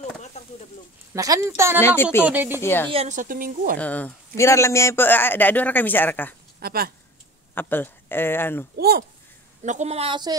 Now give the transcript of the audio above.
Nah kan tanah langsung tuh di anu satu mingguan. Pira la mi ada dua raka misa' raka? Apa? Apel, anu. Oh, naku mama.